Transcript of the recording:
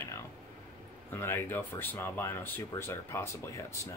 And then I'd go for some albino supers that are possibly het snow.